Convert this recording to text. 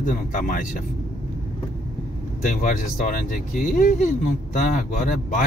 Não tá mais, chefe. Tem vários restaurantes aqui. Ih, não tá, agora é bairro.